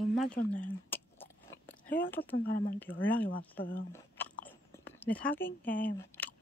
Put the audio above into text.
얼마 전에 헤어졌던 사람한테 연락이 왔어요. 근데 사귄 게